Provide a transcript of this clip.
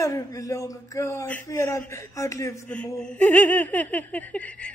Long ago, I fear I've outlived them all.